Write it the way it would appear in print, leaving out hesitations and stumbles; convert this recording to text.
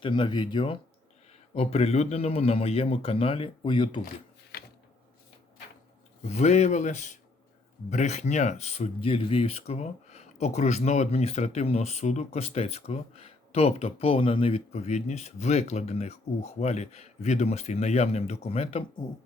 На відео, оприлюдненому на моєму каналі у Ютубі. Виявилась брехня судді Львівського окружного адміністративного суду Костецького, тобто повна невідповідність викладених у ухвалі відомостей наявним документам.